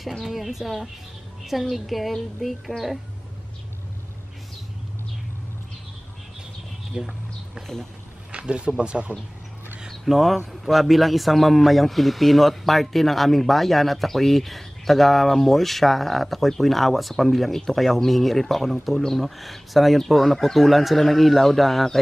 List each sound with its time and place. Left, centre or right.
0.2 s a man's voice: centre
7.0 s a sound: centre
8.3 s speech: right
9.8 s a man's voice: centre